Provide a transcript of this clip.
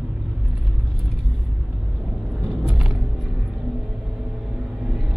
(no speech)